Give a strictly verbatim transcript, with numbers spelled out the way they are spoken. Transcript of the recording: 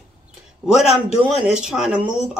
What I'm doing is trying to move